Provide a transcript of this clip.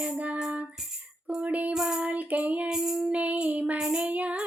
குடி வாழ்க்கை அன்னை மனையா.